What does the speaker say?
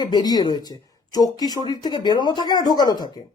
বেরিয়ে রয়েছে। চোখ কি শরীর থেকে বেরোনো থাকে না ঢোকানো থাকে?